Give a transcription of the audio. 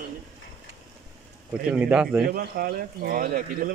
කොච්චර නිදහස්ද නේ? කාලයක්. කාලයක්.